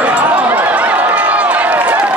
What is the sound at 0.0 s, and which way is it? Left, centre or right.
Run, right.